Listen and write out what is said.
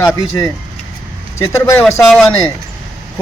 આપ્યું છે. ચૈતરભાઈ વસાવાને.